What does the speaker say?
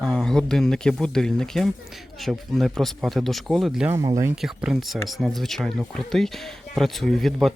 Годинники-будильники, щоб не проспати до школи, для маленьких принцес. Надзвичайно крутий. Працює від